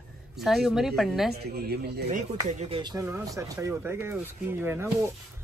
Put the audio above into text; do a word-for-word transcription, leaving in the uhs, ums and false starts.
सारी उम्र ही पढ़ना है। ये मिल जाएगा। नहीं, कुछ एजुकेशनल हो ना, उससे अच्छा ही होता है कि उसकी जो है ना वो।